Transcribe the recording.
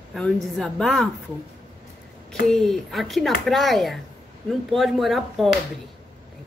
É um desabafo que aqui na praia não pode morar pobre. Tem